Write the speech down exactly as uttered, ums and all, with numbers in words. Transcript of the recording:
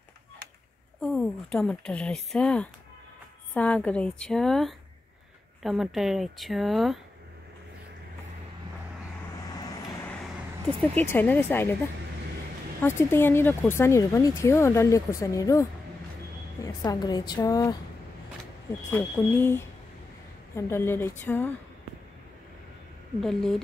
ओ टमाटर रहेछ, साग रहेछ, टमाटर रहेछ। त्यस्तो केही छैन रहेछ अहिले त। अस्ति त यहाँनिर खोर्सानीहरू पनि थियो, डल्ले खोर्सानीहरू। यहाँ साग रहेछ, यो के हो कुन्नी, यहाँ डल्ले रहेछ, डल्ले।